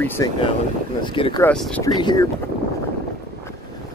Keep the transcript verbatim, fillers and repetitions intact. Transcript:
Precinct now. Let's get across the street here.